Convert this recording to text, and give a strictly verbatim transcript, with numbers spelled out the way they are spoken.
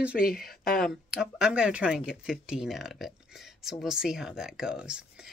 Excuse me. Um, I'm gonna try and get fifteen out of it. So we'll see how that goes.